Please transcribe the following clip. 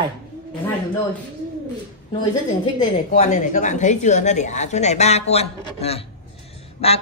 Hai chục đôi. Nuôi rất là thích đây này, con này này các bạn thấy chưa, nó đẻ chỗ này ba con. Ba.